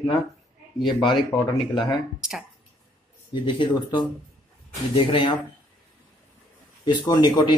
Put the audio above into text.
इतना ये बारीक पाउडर निकला है। ये देखिए दोस्तों, ये देख रहे हैं आप, इसको निकोटीन।